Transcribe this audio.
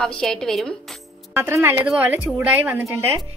ആവശ്യമായിട്ട് വരും. പാത്രം നല്ലതുപോലെ ചൂടായി വന്നിട്ടുണ്ട്.